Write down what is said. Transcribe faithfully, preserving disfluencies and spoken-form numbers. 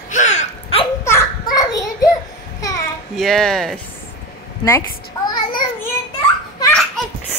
Hat. And Papa will do hat. Yes. Next. All of you do hat.